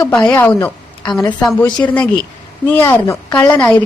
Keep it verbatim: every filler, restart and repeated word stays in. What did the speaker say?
ഭയാവുന്നു. അങ്ങനെ സംഭവിച്ചിരുന്നെങ്കിൽ നീയായിരുന്നു കള്ളനായിരിക്കും.